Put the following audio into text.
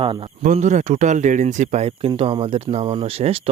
না। বন্ধুরা, টোটাল 1.5 ইঞ্চি পাইপ কিন্তু আমাদের নামানো শেষ। তো।